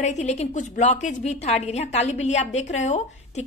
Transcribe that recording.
रही थी, लेकिन कुछ ब्लॉकेज भी था डियर। यहाँ काली बिल्ली आप देख रहे हो, ठीक।